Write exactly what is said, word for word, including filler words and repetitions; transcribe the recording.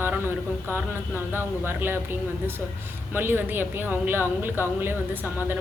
காரணம் இருக்கும், காரணத்தினால தான் அவங்க வரல அப்படின்னு வந்து சொ மல்லி வந்து எப்பயும் அவங்கள அவங்களுக்கு அவங்களே வந்து சமாதானம்.